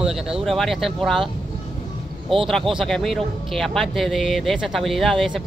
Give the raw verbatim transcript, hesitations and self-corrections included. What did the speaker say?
De que te dure varias temporadas. Otra cosa que miro, que aparte de, de esa estabilidad, de ese